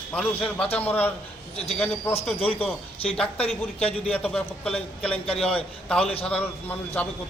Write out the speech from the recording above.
মানুষের বাঁচা মরার যেখানে প্রশ্ন জড়িত, সেই ডাক্তারি পরীক্ষায় যদি এত ব্যাপক কেলেঙ্কারি হয়, তাহলে সাধারণ মানুষ যাবে কোথায়?